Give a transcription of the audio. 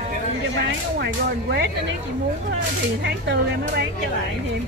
Em cho bán ở ngoài Golden West, nếu chị muốn thì tháng 4 em mới bán trở lại thì em.